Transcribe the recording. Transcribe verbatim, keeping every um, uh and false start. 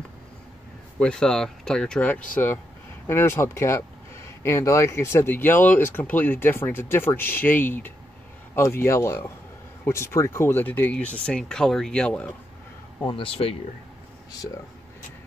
With uh, Tiger Tracks. So, and there's Hubcap. And like I said, the yellow is completely different. It's a different shade of yellow, which is pretty cool that they didn't use the same color yellow on this figure. So.